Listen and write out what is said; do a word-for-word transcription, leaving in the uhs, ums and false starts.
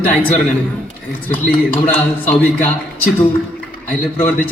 Thanks പറയണത്. Especially നമ്മുടെ സൗബിക്ക, ചിതു, അതിൽ പ്രവർത്തിച്ച.